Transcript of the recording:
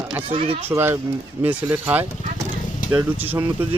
আশ্রয়গৃহ সবাই মেয়ে ছেলে খায়, এটা রুচিসম্মত।